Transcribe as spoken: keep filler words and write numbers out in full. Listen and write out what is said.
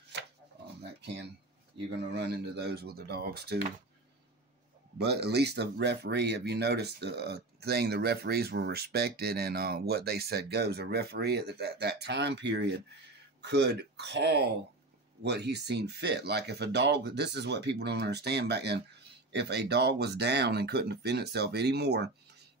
Um, that can, you're gonna run into those with the dogs too. But at least the referee, if you notice the uh, thing, the referees were respected, and uh, what they said goes. A referee at that, that time period could call what he seen fit. Like if a dog, this is what people don't understand back then, if a dog was down and couldn't defend itself anymore,